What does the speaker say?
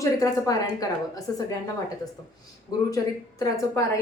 चरित्राचं पारायण करावं असं सगळ्यांना वाटत असतं. गुरुचरित्राचं पारायण.